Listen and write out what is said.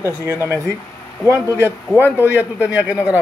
Siguiéndome así. ¿Cuántos días tú tenías que no grababas?